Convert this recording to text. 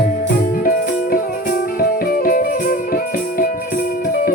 (no speech)